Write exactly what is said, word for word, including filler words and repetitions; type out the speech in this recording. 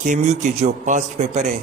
के M you के जो पास्ट पेपर है।